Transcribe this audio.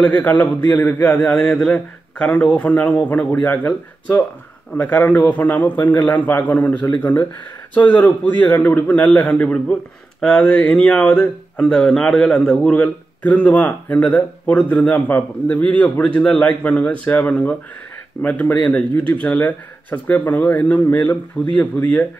கள்ள புத்திகள் இருக்குது. அதே நேரத்தில் கரண்ட் ஆஃப் பண்ணாலும் ஆஃப் பண்ணக்கூடிய ஆட்கள். ஸோ அந்த கரண்ட் ஆஃப் பண்ணாமல் பெண்கள்லாம் பார்க்கணும்னு சொல்லிக்கொண்டு, ஸோ இது ஒரு புதிய கண்டுபிடிப்பு, நல்ல கண்டுபிடிப்பு. அதாவது இனியாவது அந்த நாடுகள் அந்த ஊர்கள் திருந்துமா என்றதை பொறுத்திருந்து தான் பார்ப்போம். இந்த வீடியோ பிடிச்சிருந்தால் லைக் பண்ணுங்கள், ஷேர் பண்ணுங்கள், மற்றும்படி இந்த யூடியூப் சேனலை சப்ஸ்கிரைப் பண்ணுங்கள். இன்னும் மேலும் புதிய புதிய.